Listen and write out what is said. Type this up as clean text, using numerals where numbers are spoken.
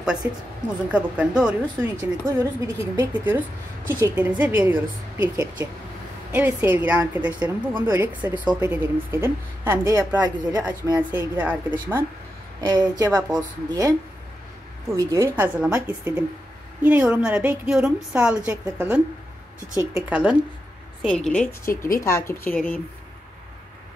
Basit. Muzun kabuklarını doğruyoruz. Suyun içine koyuyoruz. Bir iki gün bekletiyoruz. Çiçeklerimize veriyoruz. Bir kepçe. Evet sevgili arkadaşlarım, bugün böyle kısa bir sohbet edelim istedim. Hem de yaprağı güzeli açmayan sevgili arkadaşıma cevap olsun diye bu videoyu hazırlamak istedim. Yine yorumlara bekliyorum. Sağlıcakla kalın, çiçekli kalın. Sevgili çiçek gibi takipçilerim.